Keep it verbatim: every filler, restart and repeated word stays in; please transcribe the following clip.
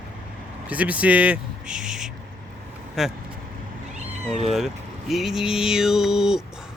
Pisi pisi. Heh. Orada da bir.